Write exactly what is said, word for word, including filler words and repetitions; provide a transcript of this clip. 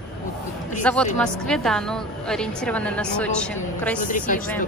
Завод в Москве, да, но ориентированы на Сочи. Красивые.